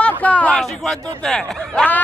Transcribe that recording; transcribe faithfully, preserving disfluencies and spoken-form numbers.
Quasi quanto te!